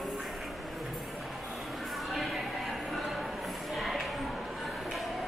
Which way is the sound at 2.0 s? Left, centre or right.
Centre.